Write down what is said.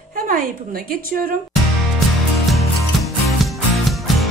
Hemen yapımına geçiyorum.